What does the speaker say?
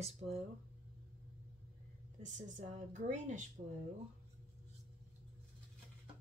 Blue. This is a greenish blue.